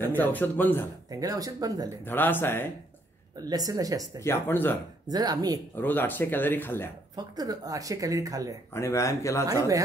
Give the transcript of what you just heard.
त्यांचं औषध बंद झालं. तेंगेलें औषध बंद जालें. धडा असा आहे, लेसन अशें आसता की आपण जर जर आमी रोज 800 कॅलरी खाल्ल्या, फक्त 800 कॅलरी खाल्ले आणि व्यायाम केला आणि व्यायाम.